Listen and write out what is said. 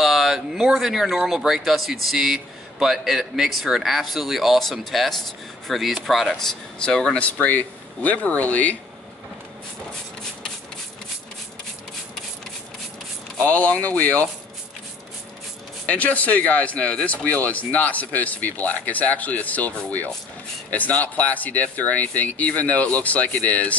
More than your normal brake dust you'd see, but it makes for an absolutely awesome test for these products. So we're going to spray liberally all along the wheel. And just so you guys know, this wheel is not supposed to be black. It's actually a silver wheel. It's not plasti dipped or anything, even though it looks like it is.